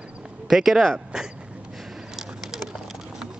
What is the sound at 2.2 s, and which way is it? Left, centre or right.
Bird, centre.